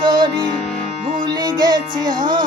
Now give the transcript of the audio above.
তরি ভুলে গেছে।